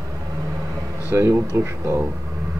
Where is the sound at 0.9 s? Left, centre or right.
Right.